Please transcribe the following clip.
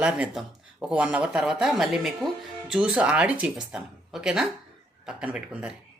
చల్లారనిద్దాం. ఒక 1 అవర్ తర్వాత మళ్ళీ మీకు జ్యూస్ ఆడి చూపిస్తాను. ఓకేనా? పక్కన పెట్టుకుందారు.